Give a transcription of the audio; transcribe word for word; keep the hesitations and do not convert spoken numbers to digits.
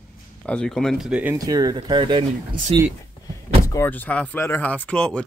As we come into the interior of the car then, you can see it's gorgeous, half leather, half cloth with